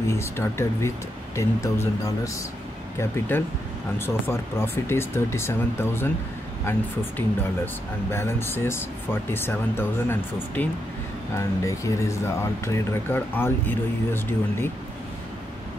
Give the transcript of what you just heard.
We started with $10,000 capital, and so far profit is $37,015 and balance is 47,015. And here is the all trade record, all Euro USD only.